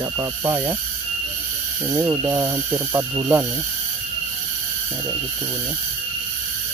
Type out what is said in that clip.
Tidak apa-apa ya. Ini udah hampir 4 bulan ya. Nah, kayak gitu bun ya.